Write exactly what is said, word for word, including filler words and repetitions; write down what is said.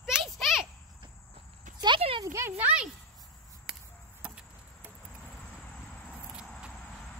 Base hit! Second of the game, nice!